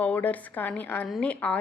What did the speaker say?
Powders కానీ అన్నీ.